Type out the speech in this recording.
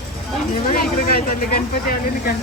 हे बघा इकडे काय चालले, गणपती आले ना.